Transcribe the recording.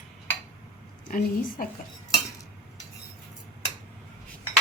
आणि ही साखर.